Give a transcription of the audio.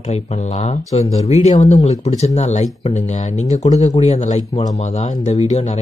Try பண்ணலாம். So இந்த ஒரு வீடியோ வந்து உங்களுக்கு பிடிச்சிருந்தா லைக் பண்ணுங்க. நீங்கள் கொடுக்கக்கூடிய அந்த லைக் மூலமாக தான் இந்த வீடியோ நிறைய